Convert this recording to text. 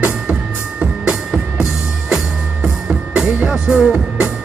Y Yasu.